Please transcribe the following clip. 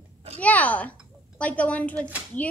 Yeah, like the ones with you.